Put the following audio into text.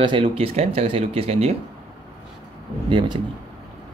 Saya lukiskan dia, dia macam ni.